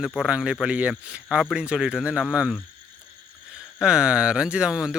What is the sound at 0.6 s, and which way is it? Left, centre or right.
Speech, right.